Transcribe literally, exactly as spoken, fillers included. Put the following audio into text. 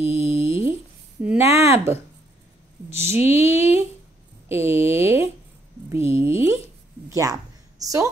Nab. G A B gab. So.